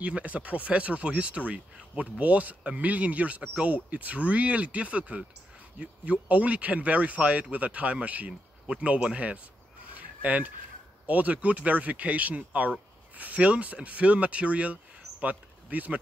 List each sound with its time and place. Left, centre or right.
0.0 s speech: right
6.2 s speech: right
9.8 s fowl: right
11.1 s speech: right